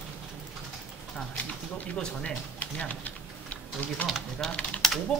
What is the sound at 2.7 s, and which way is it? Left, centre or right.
Typing, left.